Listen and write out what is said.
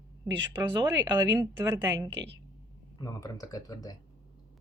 Більш прозорий, але він тверденький. Ну, воно прям таке тверде.